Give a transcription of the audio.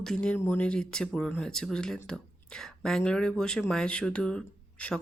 দিনের মনের ইচ্ছে পূরণ হয়েছে, বুঝলেন তো। ব্যাঙ্গালোরে বসে মায়ের শুধু।